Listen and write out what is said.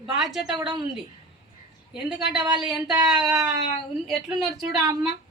బాధ్యత కూడా ఉంది. ఎందుకంటే వాళ్ళు ఎంత ఎట్లున్నారు చూడు అమ్మ.